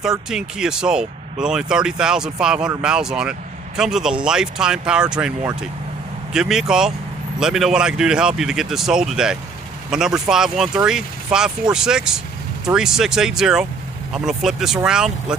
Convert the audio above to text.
13 Kia Soul with only 30,500 miles on it. Comes with a lifetime powertrain warranty. Give me a call. Let me know what I can do to help you to get this sold today. My number's 513-546-3680. I'm going to flip this around. Let